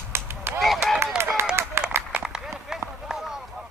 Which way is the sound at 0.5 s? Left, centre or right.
Centre.